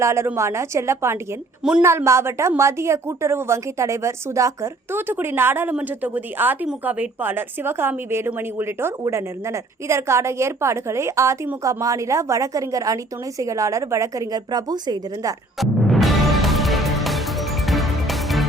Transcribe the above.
செயலாளருமான செல்லப்பாண்டியன், முன்னாள் மாவட்ட மத்திய கூட்டுறவு வங்கித் தலைவர் சுதாகர், தூத்துக்குடி நாடாளுமன்ற தொகுதி அதிமுக வேட்பாளர் சிவகாமி வேலுமணி உள்ளிட்டோர் உடனிருந்தனர். இதற்கான ஏற்பாடுகளை அதிமுக மாநில வழக்கறிஞர் அணி துணை செயலாளர் வழக்கறிஞர் பிரபு செய்திருந்தார்.